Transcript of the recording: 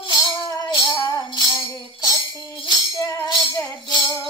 माया नहीं कति त्याग दो।